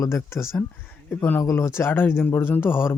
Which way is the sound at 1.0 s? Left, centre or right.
Left.